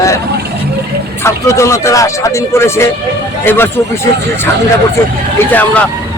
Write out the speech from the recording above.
ছাত্র জনতারা স্বাধীন করেছে, এবার 24-এ স্বাধীনতা করছে, এটা আমরা।